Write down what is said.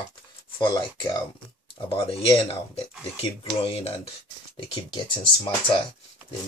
for like about a year now, but they keep growing and they keep getting smarter. They